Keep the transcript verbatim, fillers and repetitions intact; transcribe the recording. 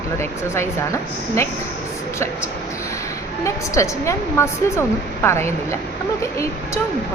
ഒരു എക്സസൈസാണ് neck stretch. Neck stretch, ഞാൻ muscles ഒന്നും പറയുന്നില്ല. നമ്മൾക്ക് ഏറ്റവും.